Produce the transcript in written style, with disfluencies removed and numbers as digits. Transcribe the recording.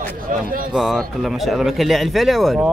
تبارك الله ما شاء الله، ما كاين لا علفه لا والو.